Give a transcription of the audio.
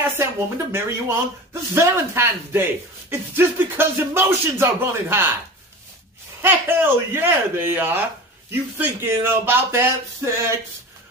Ask that woman to marry you on this Valentine's Day. It's just because emotions are running high. Hell yeah, they are. You thinking about that sex.